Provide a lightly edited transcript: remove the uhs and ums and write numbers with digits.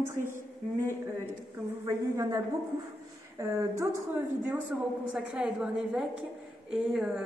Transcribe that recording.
Mais comme vous voyez, il y en a beaucoup. D'autres vidéos seront consacrées à Édouard Lévêque et